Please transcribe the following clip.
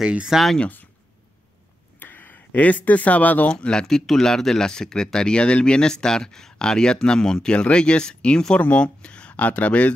6 años. Este sábado, la titular de la Secretaría del Bienestar, Ariadna Montiel Reyes, informó a través